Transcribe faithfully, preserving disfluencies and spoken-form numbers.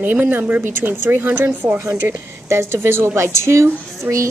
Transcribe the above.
Name a number between three hundred and four hundred that is divisible by two, three,